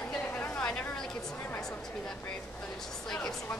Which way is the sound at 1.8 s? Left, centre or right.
Centre.